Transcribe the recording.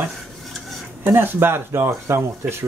And that's about as dark as I want this.